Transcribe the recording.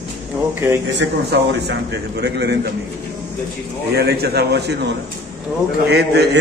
Ok. Ese con saborizante, ese, pero es clerén también. Ella le echa sabor a chinola. Okay.